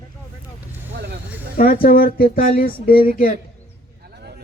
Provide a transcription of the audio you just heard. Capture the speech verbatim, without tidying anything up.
પાંચ ઓવર તેતાલીસ, બે વિકેટ.